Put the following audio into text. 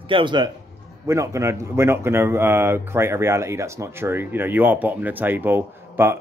Girls, look, we're not gonna create a reality that's not true. You know, you are bottom of the table, but.